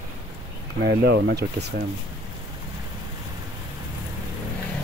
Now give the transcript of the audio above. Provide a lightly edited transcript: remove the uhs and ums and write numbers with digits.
Naelewa unachokisema.